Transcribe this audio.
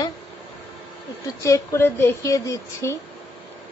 একটু চেক করে দেখিয়ে দিচ্ছি।